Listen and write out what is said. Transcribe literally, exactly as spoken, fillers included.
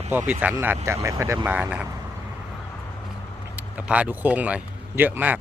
พอพี่สันอาจจะไม่ค่อยได้มานะครับ แต่พาดูโค้งหน่อย เยอะมาก